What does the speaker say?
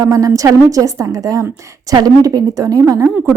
మనం చలిమిడి చేస్తాం కదా, చలిమిడి పిండితోనే మనం.